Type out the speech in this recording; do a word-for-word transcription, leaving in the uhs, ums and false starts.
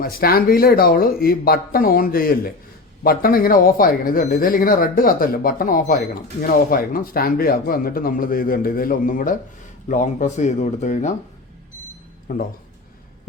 Stand ബൈയിലേ ഇടാവുള്ളൂ. ഈ button on ചെയ്യല്ലേ, button ഇങ്ങനെ ഓഫ് ആയിരിക്കണം. ഇത് കണ്ട്, ഇതിൽ ഇങ്ങനെ റെഡ് കത്തല്ലേ, ബട്ടൺ ഓഫ് ആയിരിക്കണം, ഇങ്ങനെ ഓഫ് ആയിരിക്കണം. സ്റ്റാൻഡ് ബൈ ആക്കും. എന്നിട്ട് നമ്മൾ ഇത് ചെയ്ത് കണ്ട്, ഇതിൽ ഒന്നും കൂടെ ലോങ് പ്രസ് ചെയ്ത് കൊടുത്തു കഴിഞ്ഞാൽ കണ്ടോ.